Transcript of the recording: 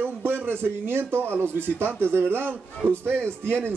Un buen recibimiento a los visitantes, de verdad, ustedes tienen.